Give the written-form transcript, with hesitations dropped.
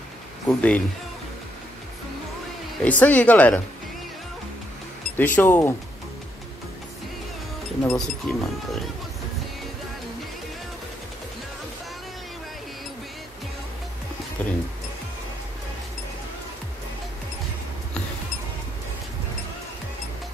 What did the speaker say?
Com o dele. É isso aí, galera. Deixa eu... Tem um negócio aqui, mano. Peraí. Peraí.